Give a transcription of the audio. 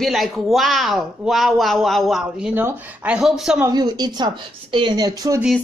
Be like, wow, wow, wow, wow, wow. You know, I hope some of you eat some through this.